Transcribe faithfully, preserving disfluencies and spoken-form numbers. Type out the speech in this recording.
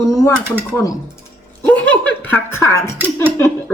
นัวๆข้นๆอู้ยผักขาด